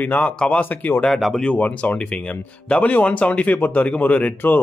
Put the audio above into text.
அப்படின்னா கவாசக்கியோட W175. W175 பொறுத்த வரைக்கும் ஒரு ரெட்ரோ.